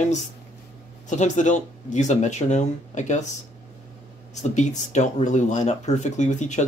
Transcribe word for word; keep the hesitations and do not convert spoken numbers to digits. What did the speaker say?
Sometimes they don't use a metronome, I guess. So the beats don't really line up perfectly with each other.